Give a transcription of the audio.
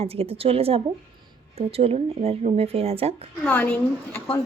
আজকে তো চলে যাব। তো চলুন এবার রুমে ফেরা যাক। মর্নিং, এখন।